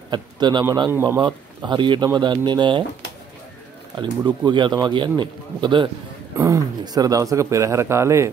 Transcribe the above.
ඇත්ත නම නම් මමත් හරියටම දන්නේ නෑ. අලි මුඩුක්කුව කියලා තමයි කියන්නේ. මොකද ඉස්සර දවසක පෙරහැර කාලේ.